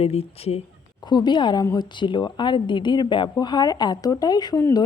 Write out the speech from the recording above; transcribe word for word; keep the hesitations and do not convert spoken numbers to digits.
দিচ্ছে। খুবই আরাম হচ্ছিল। আর দিদির ব্যবহার এতটাই সুন্দর।